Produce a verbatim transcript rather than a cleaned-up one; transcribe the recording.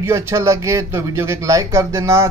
Video अच्छा लगे तो वीडियो को एक लाइक कर देना।